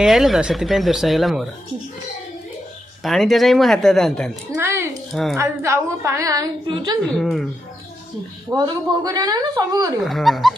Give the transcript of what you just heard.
ଆଇଲେ ତ ସେଥିପାଇଁ ଦୋଷ ହେଇଗଲା ମୋର। ପାଣିଟା ଯାଇ ମୁଁ ହାତରେ ଆଣିଥାନ୍ତି। ନାଇଁ। ହଁ। ଆଉ ପାଣି ଆଣିକି ପିଉଛନ୍ତି। ଘରକୁ ବୋଉ କରି ଆଣିବ ନା ସବୁ କରିବ? ହଁ।